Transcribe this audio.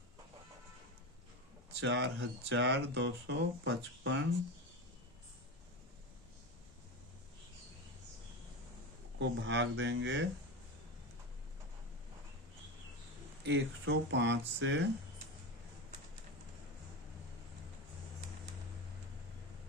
4255 को भाग देंगे 105 से।